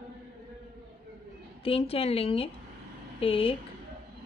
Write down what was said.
3 चैन लेंगे, 1।